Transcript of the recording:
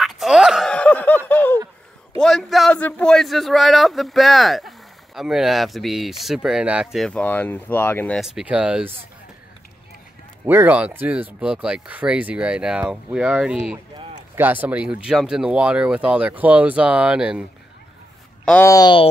Oh! 1,000 points just right off the bat. I'm gonna have to be super inactive on vlogging this because we're going through this book like crazy right now. We already got somebody who jumped in the water with all their clothes on and oh.